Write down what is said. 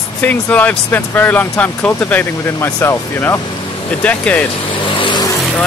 Things that I've spent a very long time cultivating within myself, you know, a decade.